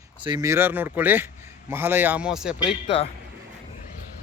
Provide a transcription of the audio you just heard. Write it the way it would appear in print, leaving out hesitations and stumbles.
So ಈ mirror ನೋಡ್ಕೊಳ್ಳಿ, ಮಹಾಲಯ ಅಮಾವಾಸ್ಯೆ ಪ್ರಯುಕ್ತ.